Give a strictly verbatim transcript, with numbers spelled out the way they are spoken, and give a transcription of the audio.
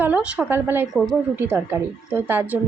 চলো সকালবেলায় করব রুটি তরকারি, তো তার জন্য।